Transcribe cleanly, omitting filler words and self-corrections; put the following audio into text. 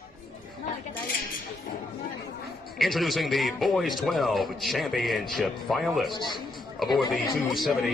Introducing the Boys 12 Championship finalists aboard the 270.